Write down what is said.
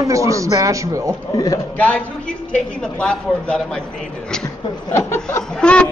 This was Smashville. Yeah. Guys, who keeps taking the platforms out of my stages?